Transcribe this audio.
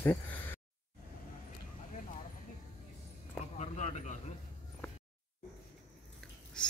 आप कर्नाटका से?